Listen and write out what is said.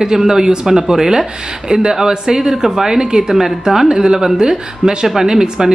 வந்து அவள் யூஸ் பண்ண போறையில இந்த அவள் செய்திருக்க வைனுக்கு ஏற்ற மாதிரி தான் இதில் வந்து மெஷர் பண்ணி மிக்ஸ் பண்ணி.